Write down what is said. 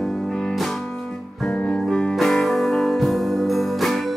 (no speech)